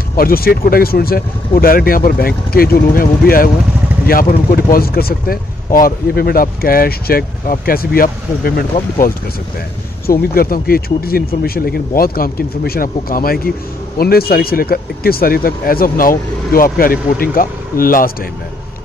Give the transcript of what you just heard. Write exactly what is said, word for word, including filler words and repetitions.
और जो state quota के स्टूडेंट्स हैं वो डायरेक्ट यहाँ पर बैंक के जो लोग हैं वो भी आए हुए हैं, यहाँ पर उनको डिपॉजिट कर सकते हैं और ये पेमेंट आप कैश, चेक, आप कैसे भी आप पेमेंट को आप डिपॉजिट कर सकते हैं। सो उम्मीद करता हूँ कि ये छोटी सी इन्फॉर्मेशन लेकिन बहुत काम की इन्फॉर्मेशन आपको काम आएगी। उन्नीस तारीख से लेकर इक्कीस तारीख तक as of now जो आपका रिपोर्टिंग का लास्ट टाइम है।